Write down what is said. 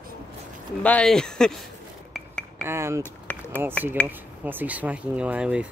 Bye. And what's he got? What's he smacking away with?